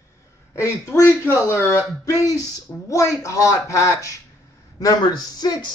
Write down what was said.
A three-color base white hot patch, numbered 6